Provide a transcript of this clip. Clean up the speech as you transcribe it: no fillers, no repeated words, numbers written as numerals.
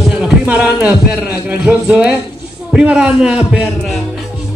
La prima run per Grangion Zoe, prima run per.